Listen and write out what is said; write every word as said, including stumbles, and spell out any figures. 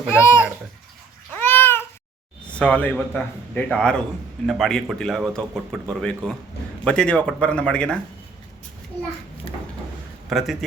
ಜಾಸ್ತಿ ಆಡ್ತಾರೆ. ಸೊ ಅಲ್ಲೇ ಇವತ್ತು ಡೇಟ್ ಆರು, ಇನ್ನು ಬಾಡಿಗೆ ಕೊಟ್ಟಿಲ್ಲ. ಇವತ್ತು ಹೋಗಿ ಕೊಟ್ಬಿಟ್ಟು ಬರಬೇಕು. ಬತ್ತಿದ್ದೀವ, ಕೊಟ್ಟು ಬರೋಣ ಬಾಡಿಗೆನ? ಪ್ರತಿ.